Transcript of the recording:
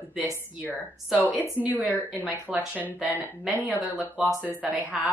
this year. So it's newer in my collection than many other lip glosses that I have.